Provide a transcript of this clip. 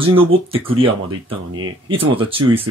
じ登ってクリアまで行ったのに、いつもだったら注意す